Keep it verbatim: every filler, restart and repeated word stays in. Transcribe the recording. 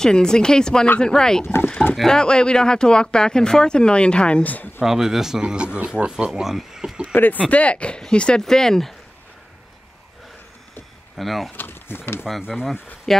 In case one isn't right. Yeah. That way we don't have to walk back and forth a million times. Probably this one is the four foot one. But it's thick. You said thin. I know. You couldn't find a thin one? Yeah.